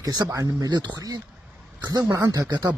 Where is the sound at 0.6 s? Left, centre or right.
Right.